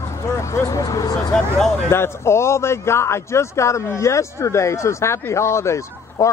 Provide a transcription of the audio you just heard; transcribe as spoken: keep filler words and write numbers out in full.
During Christmas, because it says Happy Holidays. That's all they got. I just got them yesterday. It says Happy Holidays. All